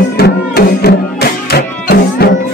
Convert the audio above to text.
(no speech)